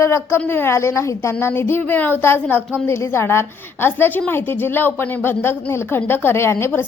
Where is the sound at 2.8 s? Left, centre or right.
Left.